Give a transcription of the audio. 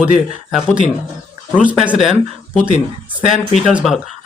Putin. রুশ president Putin Saint Petersburg.